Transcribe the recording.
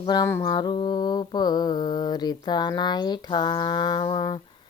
ब्रह्मरूप रिता नाही ठाव.